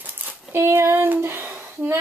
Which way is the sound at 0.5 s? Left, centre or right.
Right.